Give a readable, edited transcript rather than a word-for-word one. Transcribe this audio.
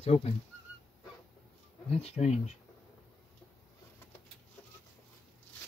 It's open. That's strange.